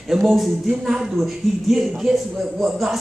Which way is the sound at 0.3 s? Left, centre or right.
Centre.